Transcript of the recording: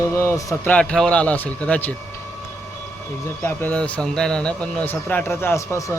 17-18वर आला असेल कदाचित. एक्झॅक्ट काय आपल्याला सांगता येणार नाही, पण 17-18च्या आसपास.